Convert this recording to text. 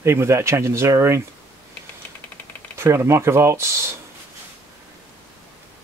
Even without changing the zeroing. 300 microvolts.